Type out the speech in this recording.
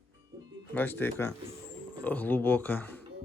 Бачите, яка глибока.